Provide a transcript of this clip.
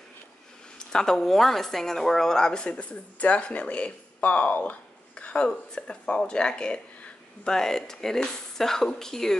It's not the warmest thing in the world. Obviously, this is definitely a fall coat, a fall jacket, but it is so cute.